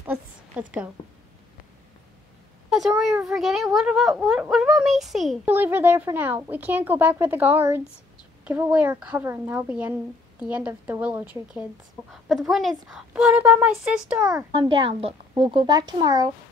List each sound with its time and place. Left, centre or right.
0.0 s a sound: centre
2.7 s speech: centre
14.3 s a child's voice: right